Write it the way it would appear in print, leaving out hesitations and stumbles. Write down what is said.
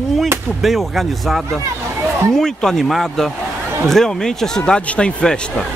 Muito bem organizada, muito animada, realmente a cidade está em festa.